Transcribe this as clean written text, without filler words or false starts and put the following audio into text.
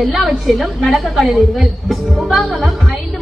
எல்லாவற்றிலும் நடக்க கடவீர்கள். உபாகமம் 5.